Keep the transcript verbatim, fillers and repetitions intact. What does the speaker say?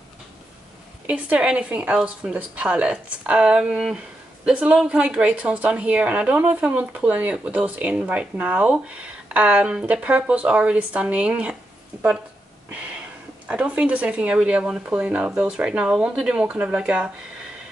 Is there anything else from this palette? Um, there's a lot of kind of grey tones down here, and I don't know if I want to pull any of those in right now. Um, the purples are really stunning, but I don't think there's anything I really I want to pull in out of those right now. I want to do more kind of like a